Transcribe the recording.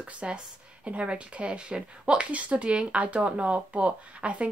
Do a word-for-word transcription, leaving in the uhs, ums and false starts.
Success in her education. What she's studying, I don't know, but I think